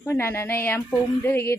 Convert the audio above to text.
Ko na na ang foam diri.